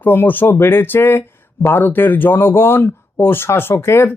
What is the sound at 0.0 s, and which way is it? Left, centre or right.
Speech, left.